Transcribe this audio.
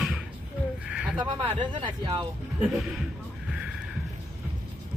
อาตมามาเด้อเงินอาสิเอา